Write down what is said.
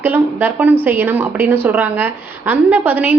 தர்ப்பணம் செய்யணும் அப்படின்னு சொல்கிறாங்க. அந்த 15